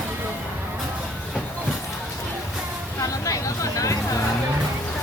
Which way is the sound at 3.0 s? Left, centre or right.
Left.